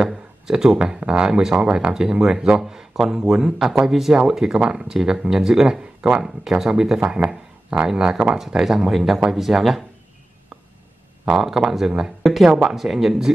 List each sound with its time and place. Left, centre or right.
0.0 s speech: centre
7.0 s speech: right
7.8 s speech: centre
11.2 s speech: centre